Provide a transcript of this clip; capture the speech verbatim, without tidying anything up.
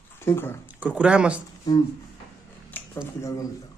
ठीक है। कुरकुरा है मस्त। हम्म। सब।